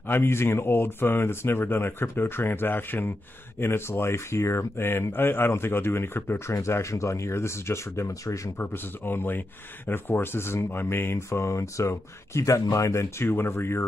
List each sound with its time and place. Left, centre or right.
0.1 s speech: left
6.5 s speech: left
8.5 s speech: left
13.3 s speech: left